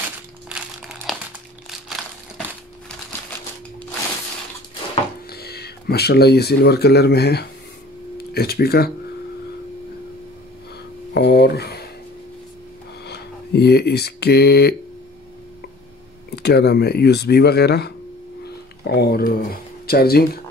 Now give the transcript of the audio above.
माशाल्लाह ये silver colour में है HP का। और ये इसके क्या नाम है, USB वगैरह और चार्जिंग।